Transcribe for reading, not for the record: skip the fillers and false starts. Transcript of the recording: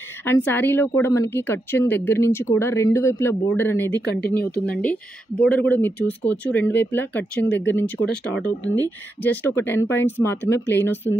And శారీలో కూడా మనకి కట్చెంగ్ దగ్గర నుంచి కూడా రెండు వైపులా బోర్డర్ అనేది కంటిన్యూ అవుతుందండి. బోర్డర్ కూడా మీరు చూసుకోవచ్చు, రెండు వైపులా కట్చెంగ్ దగ్గర నుంచి కూడా స్టార్ట్ అవుతుంది. జస్ట్ ఒక 10 పాయింట్స్ మాత్రమే ప్లెయిన్ వస్తుంది.